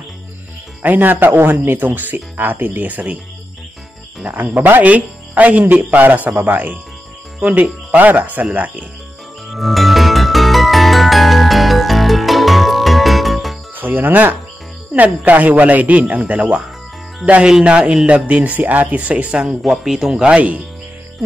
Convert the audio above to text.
Ay natauhan din itong si Ate Desiree na ang babae ay hindi para sa babae, kundi para sa lalaki. So yun na nga, nagkahiwalay din ang dalawa dahil na-in love din si ate sa isang gwapitong guy.